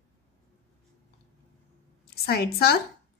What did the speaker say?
Sides are